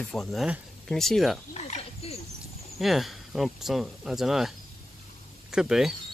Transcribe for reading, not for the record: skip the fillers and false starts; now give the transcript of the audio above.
One there. Can you see that? Yeah, is that a goose? Yeah, well, I don't know. Could be.